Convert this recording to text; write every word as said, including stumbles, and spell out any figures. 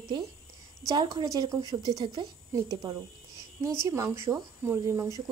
যার ঘরে যেরকম সবজি থাকবে নিতে পারো। নিয়েছি মাংস, মুরগির মাংস।